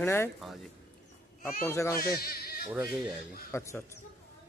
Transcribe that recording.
आए? हाँ जी। आप कौन से गांव के? उधर के ही है जी। अच्छा।